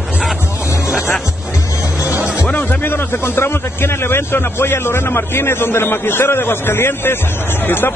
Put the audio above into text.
Bueno, mis amigos, nos encontramos aquí en el evento en apoyo a Lorena Martínez, donde la magisterio de Aguascalientes está.